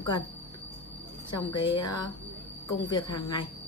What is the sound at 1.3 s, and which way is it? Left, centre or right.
A woman's voice, centre.